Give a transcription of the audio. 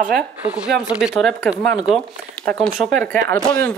To kupiłam sobie torebkę w Mango, taką szoperkę, ale powiem